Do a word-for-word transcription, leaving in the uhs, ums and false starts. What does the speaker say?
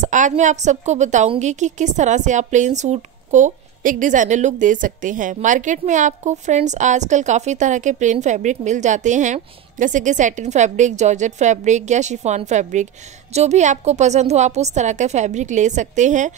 आज मैं आप सबको बताऊंगी कि किस तरह से आप प्लेन सूट को एक डिज़ाइनर लुक दे सकते हैं। मार्केट में आपको फ्रेंड्स आजकल काफ़ी तरह के प्लेन फैब्रिक मिल जाते हैं, जैसे कि satin fabric, georgette fabric या शिफॉन फैब्रिक। जो भी आपको पसंद हो आप उस तरह का फैब्रिक ले सकते हैं।